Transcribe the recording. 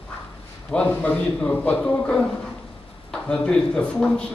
Квант магнитного потока на дельта-функцию.